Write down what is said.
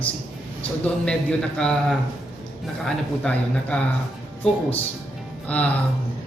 So doon medyo naka ano po tayo, naka-focus.